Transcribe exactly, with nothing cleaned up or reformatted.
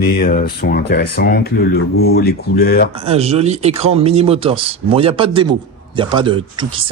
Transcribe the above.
Sont intéressantes, le logo, les couleurs. Un joli écran Minimotors. Bon, il n'y a pas de démo. Il n'y a pas de tout qui.